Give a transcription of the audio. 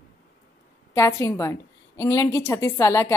Catherine burnt. England की 36 साल।